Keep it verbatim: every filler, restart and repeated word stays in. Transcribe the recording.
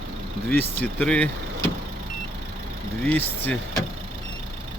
двісті три, двісті.